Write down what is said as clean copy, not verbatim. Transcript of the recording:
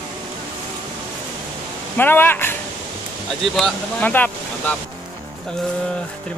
Mana, Pak? Aji, Pak. Mantap. Mantap. Terima.